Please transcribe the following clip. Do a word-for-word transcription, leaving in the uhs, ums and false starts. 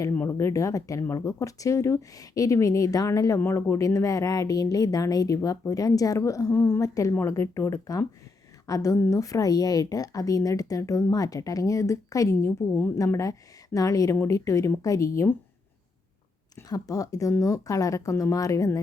മുളക് ഇടുക. വറ്റൽമുളക് കുറച്ച് ഒരു എരിവിന്, ഇതാണല്ലോ മുളക് പൊടിയൊന്നും വേറെ ആഡ് ചെയ്യണില്ല, ഇതാണ് എരിവ്. അപ്പോൾ ഒരു അഞ്ചാറ് വറ്റൽമുളക് ഇട്ട് കൊടുക്കാം. അതൊന്ന് ഫ്രൈ ആയിട്ട് അതിൽ നിന്ന് എടുത്തിട്ടൊന്ന് മാറ്റട്ടെ, അല്ലെങ്കിൽ ഇത് കരിഞ്ഞു പോവും. നമ്മുടെ നാളികേരം കൂടി ഇട്ട് വരുമ്പോൾ കരിയും. അപ്പോൾ ഇതൊന്ന് കളറൊക്കെ ഒന്ന് മാറി വന്ന്.